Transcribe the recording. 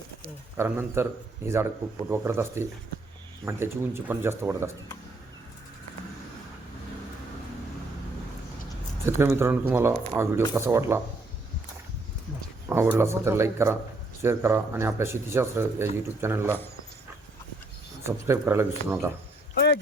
कारण नंतर हे झाड खूप फुटवा करत असते आणि त्याची उंची पण जास्त वाढत असते. शेतकरी मित्रांनो, तुम्हाला हा व्हिडिओ कसा वाटला? आवडला असेल तर लाईक करा, शेअर करा आणि आपल्या शेतीशास्त्र या यूट्यूब चॅनलला सबस्क्राईब करायला विसरू नका.